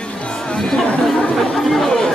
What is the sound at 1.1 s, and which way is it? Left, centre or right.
Chatter, centre.